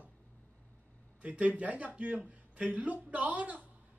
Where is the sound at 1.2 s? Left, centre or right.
Right.